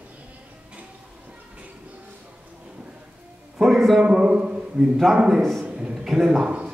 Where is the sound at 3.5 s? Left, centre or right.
Centre.